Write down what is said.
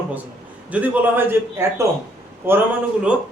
প্রশ্ন। যদি বলা হয় যে অ্যাটম, পরমাণুগুলো